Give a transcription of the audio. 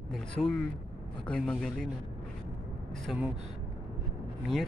Del sol acá en Magdalena. Estamos miércoles.